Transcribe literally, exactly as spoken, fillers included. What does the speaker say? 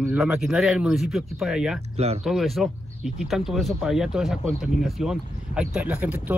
La maquinaria del municipio aquí para allá. Claro. Todo eso. Y quitan todo eso para allá, toda esa contaminación. Ahí está la gente toda.